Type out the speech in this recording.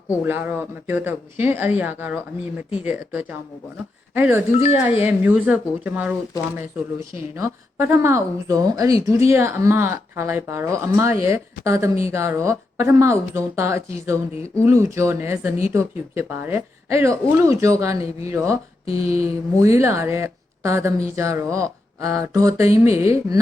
ကိုလားတော့မပြောတတ်ဘူးရှင်။အဲ့ဒီဟာကတော့အမည်မသိတဲ့အတွက်ကြောင့်မို့ပေါ့နော်။အဲ့တော့ဒုတိယရဲ့မျိုးဆက်ကိုကျမတို့သွားမယ်ဆိုလို့ရှိရင်တော့ပထမဦးဆုံးအဲ့ဒီဒုတိယအမထားလိုက်ပါတော့အမရဲ့သားသမီးကတော့ပထမဦးဆုံးသားအကြီးဆုံးဒီဦးလူကျော်နဲ့ဇနီးတော်ဖြူဖြစ်ပါတယ်။အဲ့တော့ဦးလူကျော်ကနေပြီးတော့ဒီမွေးလာတဲ့သားသမီးကြတော့ဒေါ်သိန်းမေ။